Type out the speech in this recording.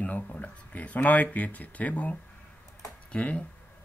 No products. Okay, so now I create a table. Okay.